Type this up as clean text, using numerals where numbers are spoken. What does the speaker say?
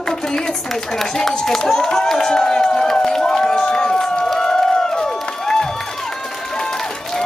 Поприветствовать хорошенечко, чтобы понял человек, что к нему обращаются.